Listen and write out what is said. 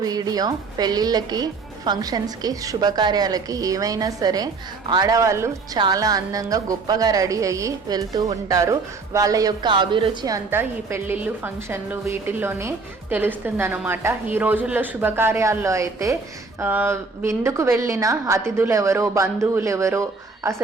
Video పెళ్ళిళ్ళకి, ఫంక్షన్స్కి, శుభకార్యాలకి ఏవైనా సరే ఆడవాళ్ళు చాలా అందంగా గొప్పగా రెడీ అయ్యి వెళ్తూ ఉంటారు. వాళ్ళ యొక్క అభిరుచి అంతా ఈ పెళ్ళిళ్ళు, ఫంక్షన్లు వీటిల్లోనే తెలుస్తుందన్నమాట. ఈ రోజుల్లో శుభకార్యాల్లో అయితే విందుకు వెళ్ళిన అతిథులు ఎవరో, బంధువులు ఎవరో అసలు.